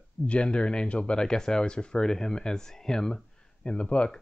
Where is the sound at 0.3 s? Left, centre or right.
Left.